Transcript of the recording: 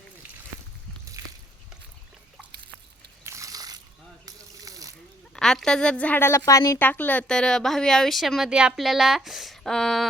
आता जर झाडाला पाणी टाकलं तर भावी आयुष्यामध्ये आपल्याला.